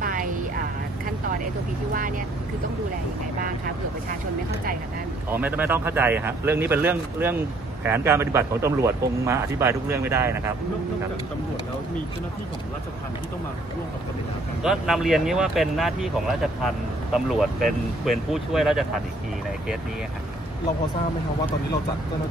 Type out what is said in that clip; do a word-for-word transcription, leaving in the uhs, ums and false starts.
ไปอ่าขั้นตอน เอส โอ พี ที่ว่าเนี่ยคือต้องดูแลยังไงบ้างคะเผื่อประชาชนไม่เข้าใจค่ะท่าน อ๋อไม่ไม่ต้องเข้าใจฮะเรื่องนี้เป็นเรื่องเรื่องแผนการปฏิบัติของตำรวจคงมาอธิบายทุกเรื่องไม่ได้นะครับ นอกจากตำรวจแล้วมีเจ้าหน้าที่ของราชทัณฑ์ที่ต้องมาร่วมกับตำรวจ ก็นำเรียนนี้ว่าเป็นหน้าที่ของราชทัณฑ์ตำรวจเป็นเป็นผู้ช่วยราชทัณฑ์อีกทีในเคสนี้ครับ เราพอทราบไหมครับว่าตอนนี้เราจัดเจ้าหน้า